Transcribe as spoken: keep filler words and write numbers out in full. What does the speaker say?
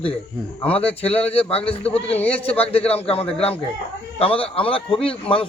আমাদের ছেলেরা যে বাগড়ি সিদ্ধপুর থেকে নিয়ে এসছে বাগড়ি গ্রামকে, আমাদের গ্রামকে, তো আমাদের আমরা খুবই মানুষ।